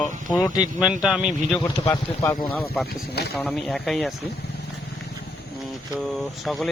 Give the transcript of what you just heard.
পুরো ট্রিটমেন্টটা আমি ভিডিও করতে পারবো না বা পারতেছি না, কারণ আমি একাই আছি। তো সকলে।